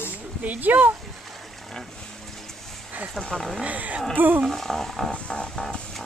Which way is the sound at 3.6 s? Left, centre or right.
Right.